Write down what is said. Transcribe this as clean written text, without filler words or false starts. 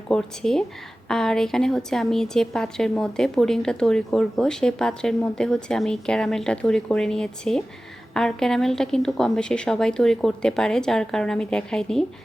করছি। আর এখানে হচ্ছে আমি যে পাত্রের মধ্যে পুডিংটা তৈরি করব সে পাত্রের মধ্যে হচ্ছে আমি ক্যারামেলটা তৈরি করে নিয়েছি। আর ক্যারামেলটা কিন্তু কম বেশি সবাই তৈরি করতে পারে, যার কারণে আমি দেখাইনি।